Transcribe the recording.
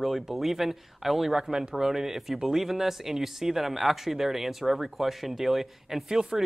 Really believe in. I only recommend promoting it if you believe in this and you see that I'm actually there to answer every question daily. And feel free to